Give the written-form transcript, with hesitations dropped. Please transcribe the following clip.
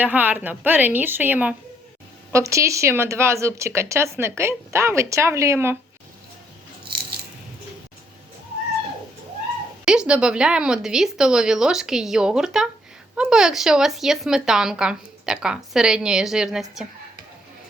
Гарно перемішуємо. Обчищуємо 2 зубчика часники та вичавлюємо. Сюди ж додаємо 2 столові ложки йогурта, або якщо у вас є сметанка така середньої жирності.